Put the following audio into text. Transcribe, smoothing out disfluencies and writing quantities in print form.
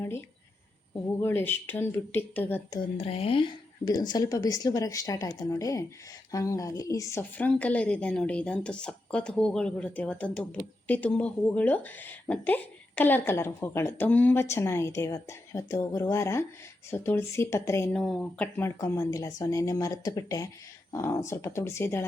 ನೋಡಿ, ಹೂಗಳು ಎಷ್ಟೊಂದು ಬಿಟ್ಟಿತ್ತು ಇವತ್ತು ಅಂದರೆ, ಸ್ವಲ್ಪ ಬಿಸಿಲು ಬರೋಕ್ಕೆ ಸ್ಟಾರ್ಟ್ ಆಯಿತು ನೋಡಿ. ಹಾಗಾಗಿ ಈ ಸಫ್ರನ್ ಕಲರ್ ಇದೆ ನೋಡಿ, ಇದಂತೂ ಸಖತ್ ಹೂಗಳು ಬಿಡುತ್ತೆ ಇವತ್ತಂತೂ. ಬುಟ್ಟಿ ತುಂಬ ಹೂಗಳು ಮತ್ತು ಕಲರ್ ಕಲರ್ ಹೂಗಳು ತುಂಬ ಚೆನ್ನಾಗಿದೆ ಇವತ್ತು. ಇವತ್ತು ಗುರುವಾರ. ಸೊ ತುಳಸಿ ಪತ್ರೆ ಇನ್ನೂ ಕಟ್ ಮಾಡ್ಕೊಂಬಂದಿಲ್ಲ. ಸೊ ನೆನ್ನೆ ಮರೆತು ಬಿಟ್ಟೆ. ಸ್ವಲ್ಪ ತುಳಸಿ ದಳ.